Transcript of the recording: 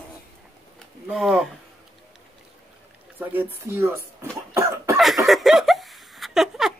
No. So I get serious.